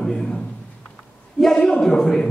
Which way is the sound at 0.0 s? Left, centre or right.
Centre.